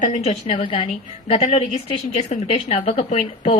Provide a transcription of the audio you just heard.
నుంచి వచ్చినవి కానీ, గతంలో రిజిస్ట్రేషన్ చేసుకుని మ్యుటేషన్ అవ్వకపోయిన.